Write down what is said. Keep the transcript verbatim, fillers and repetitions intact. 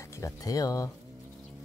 같아요.